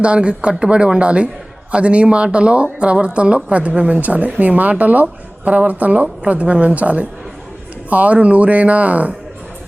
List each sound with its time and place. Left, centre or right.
0.0 s a woman's voice: right